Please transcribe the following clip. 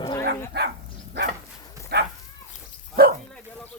ตายอยู่แล้ว นี่แหละเดี๋ยวเราไป